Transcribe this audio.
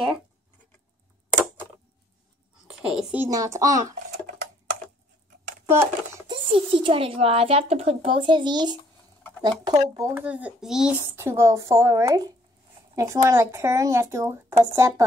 Here. Okay, see, now it's off. But this is easy to drive. You have to put both of these, like pull both of these to go forward. And if you want to like turn, you have to push that button.